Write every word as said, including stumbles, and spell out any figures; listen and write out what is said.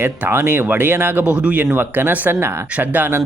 ತಾನೇ ಒಡೆಯನಾಗಬಹುದು ಎನ್ನುವ ಕನಸನ್ನ ಶ್ರದ್ಧಾನಂದ.